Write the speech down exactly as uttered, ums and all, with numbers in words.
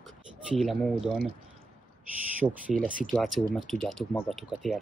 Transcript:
Sokféle módon, sokféle szituációban meg tudjátok magatokat érteni.